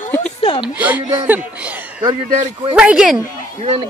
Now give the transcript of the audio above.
Awesome. Go to your daddy. Go to your daddy quick. Reagan! You're in the